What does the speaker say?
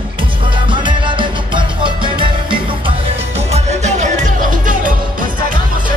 Busco la manera de tu cuerpo tener, ni tu padre, tu madre te quieren conmigo. Pues hagamos.